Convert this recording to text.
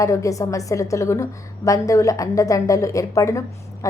అనారోగ్య సమస్యలు తొలగును. బంధువుల అండదండలు ఏర్పడును.